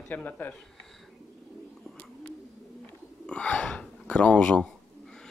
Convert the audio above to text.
Ciemne też. Krążą.